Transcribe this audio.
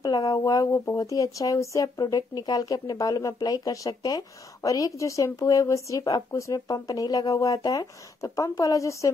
लगा हुआ है वो बहुत ही अच्छा है, उससे आप प्रोडक्ट निकाल के अपने बालों में अप्लाई कर सकते हैं। और एक जो शैम्पू है वो सिर्फ आपको उसमें पंप नहीं लगा हुआ आता है, तो पंप वाला जो